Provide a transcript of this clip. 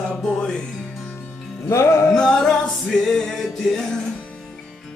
Тобой на рассвете.